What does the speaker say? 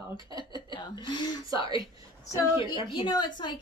Dog. Oh. Sorry. So, you know, it's like.